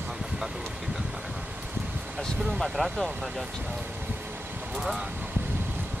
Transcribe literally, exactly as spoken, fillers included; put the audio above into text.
Has cronometrat el rellotge, el, la burra? Ah, no.